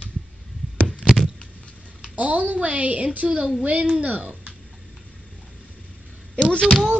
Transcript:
All the way into the window. It was a wall.